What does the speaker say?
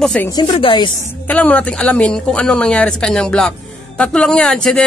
Bossing, siyempre guys, kailangan mo nating alamin kung anong nangyari sa kanyang block. Tatlo lang yan,